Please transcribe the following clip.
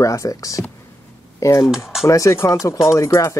Graphics. And when I say console quality graphics,